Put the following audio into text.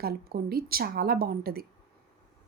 కలుపుకోండి, చాలా బాగుంటుంది.